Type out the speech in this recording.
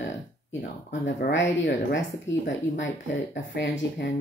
you know, on the variety or the recipe, but you might put a frangipane